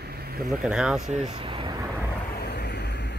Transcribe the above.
Good looking houses.